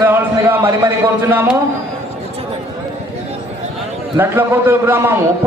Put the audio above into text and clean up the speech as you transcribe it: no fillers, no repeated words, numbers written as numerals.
రావాల్సిందిగా మరి కోరుతున్నాము. నట్లకోతూరు గ్రామం.